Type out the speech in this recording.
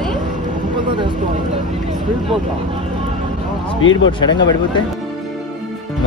Speed boat సడన్గా పడిపోతే.